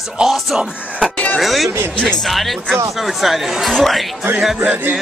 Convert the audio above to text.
Awesome! Really? You excited? I'm so excited. Great! Do you have ready?